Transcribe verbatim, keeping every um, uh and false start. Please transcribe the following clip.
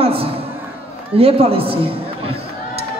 Lijepa li si?